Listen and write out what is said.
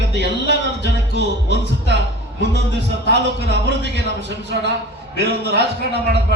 ಅಂತ ಎಲ್ಲ ನನ್ನ ಜನಕ್ಕೂ ಒಂದ್ಸುತ್ತಾ ಮುಂದೊಂದು ದಿವಸ ತಾಲೂಕಿನ ಅಭಿವೃದ್ಧಿಗೆ ನಾವು ಶ್ರಮಿಸೋಣ. ಬೇರೊಂದು ರಾಜಕಾರಣ ಮಾಡೋದು.